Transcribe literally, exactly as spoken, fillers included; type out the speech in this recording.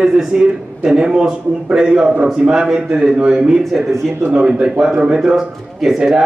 Es decir, tenemos un predio aproximadamente de nueve mil setecientos noventa y cuatro metros que será